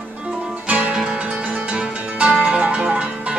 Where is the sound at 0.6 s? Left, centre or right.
Right.